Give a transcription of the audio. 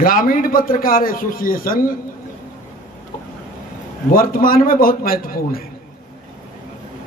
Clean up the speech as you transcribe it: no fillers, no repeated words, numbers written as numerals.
ग्रामीण पत्रकार एसोसिएशन वर्तमान में बहुत महत्वपूर्ण है।